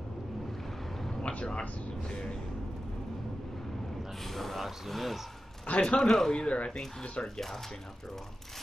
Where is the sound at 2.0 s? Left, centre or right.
Left.